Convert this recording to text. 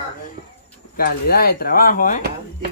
Calidad de trabajo, ¿eh?